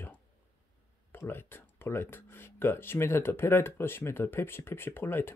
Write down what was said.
펄라이트, 펄라이트. 그러니까 시멘타이트, 페라이트 플러스 시멘타이트, 펩시, 펩시, 펄라이트.